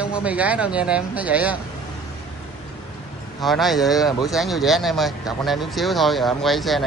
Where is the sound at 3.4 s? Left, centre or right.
Centre.